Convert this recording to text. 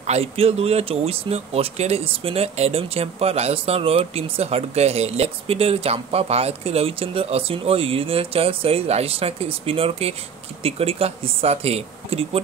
IPL 2024 में Australia spinner Adam Zampa Rajasthan Royal team से हट गए हैं। लेग स्पिनर जैम्पा भारत के रविचंद्रन अश्विन और युजवेंद्र चहल सहित राजस्थान के स्पिनर के तिकड़ी का हिस्सा थे। एक रिपोर्ट।